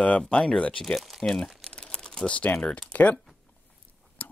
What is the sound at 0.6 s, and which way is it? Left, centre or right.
Speech, left.